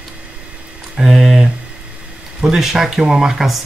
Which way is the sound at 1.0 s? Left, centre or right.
Centre.